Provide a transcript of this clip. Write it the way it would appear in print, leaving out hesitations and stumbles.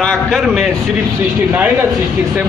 पराकर में सिर्फ 69 और 67।